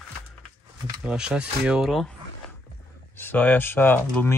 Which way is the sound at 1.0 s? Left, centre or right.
Centre.